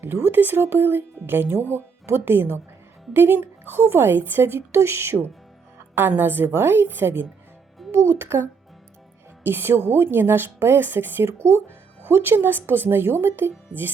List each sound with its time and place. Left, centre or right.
0.0 s speech: right
5.9 s speech: right
7.9 s speech: right
11.3 s speech: right
12.0 s speech: right